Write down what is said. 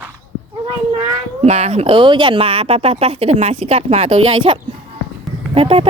มา เออ ย่านหมา ไปไปไป จะได้หมาสิกัด หมาโตใหญ่ชับ ไปไปไ